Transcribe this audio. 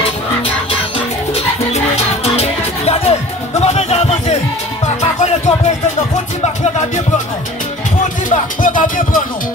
Regardez, nous pas besoin d'avancer. Pas connaître trop président, faut dire bac pour bien prendre. Faut dire bac pour bien prendre.